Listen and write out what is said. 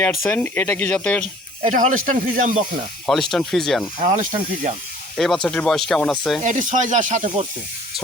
আসছেন, এটা কি জাতের? এটা হলস্টাইন ফ্রিজিয়ান বকনা। Holstein Friesian. হ্যাঁ, হলস্টাইন ফ্রিজিয়ান। এই বাচ্চাটির বয়স কেমন আছে? এটি 6 যার সাথে পড়ছে।